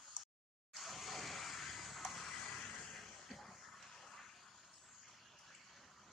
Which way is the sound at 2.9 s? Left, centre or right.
Centre.